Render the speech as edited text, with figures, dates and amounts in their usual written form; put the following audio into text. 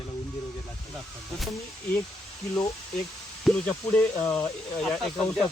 उंदीर वगैरे लागतात. तसं मी 1 किलो, 1 किलोच्या पुढे एका ऊसात.